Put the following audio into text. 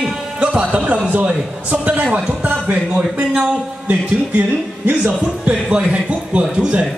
Đã thỏa tấm lòng rồi, Song Tân hai họ chúng ta về ngồi bên nhau để chứng kiến những giờ phút tuyệt vời hạnh phúc của chú rể.